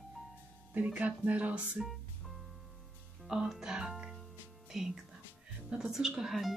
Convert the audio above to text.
Delikatne rosy. O tak, piękna. No to cóż, kochani.